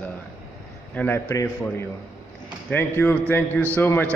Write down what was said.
And I pray for you. Thank you, thank you so much.